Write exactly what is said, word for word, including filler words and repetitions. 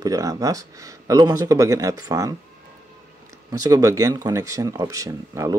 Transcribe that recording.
Pojok atas, lalu masuk ke bagian advanced, masuk ke bagian connection option, lalu